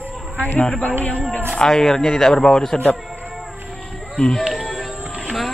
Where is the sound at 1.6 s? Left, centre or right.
Centre.